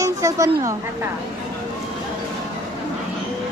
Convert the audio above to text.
Yung cellphone mo. Ata.